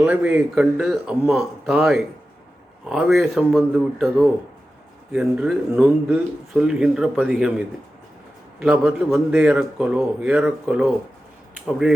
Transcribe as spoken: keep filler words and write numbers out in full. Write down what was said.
நிலைமையை கண்டு அம்மா தாய் ஆவேசம் வந்து விட்டதோ என்று நொந்து சொல்கின்ற பதிகம் இது. எல்லா பதத்திலும் வந்தேறக்கொலோ ஏறக்கொலோ அப்படின்னு.